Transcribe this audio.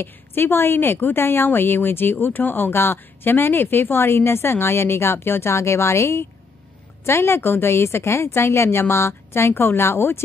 စီးပွားရေးနဲ့ကူးသန်းရောင်းဝယ်ရေးဝန်ကြီးဦးထွန်းအောင်ကယမန်နေ့ဖေဖော်ဝါရီ25ရက်နေ့ကပြောကြားခဲ့ပါတယ်။ကျိုင်းလက်ကုန်သွယ်ရေးစခန်း၊ကျိုင်းလက်မြန်မာ၊ကျိုင်းခုတ်လာအို။